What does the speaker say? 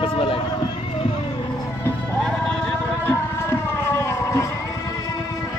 कसबा लागे।